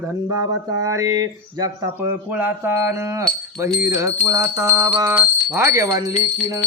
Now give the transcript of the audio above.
धनबाबाचा रे जगताप कुळाचा न बहिर कुळाचा बा भाग्यवान लेकीन.